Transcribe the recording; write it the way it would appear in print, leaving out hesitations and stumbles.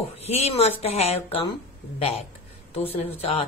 He must have come back. तो उसने सोचा।